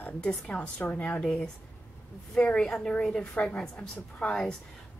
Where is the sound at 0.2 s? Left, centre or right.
Centre.